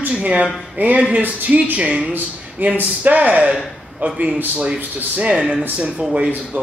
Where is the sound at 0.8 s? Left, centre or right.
Right.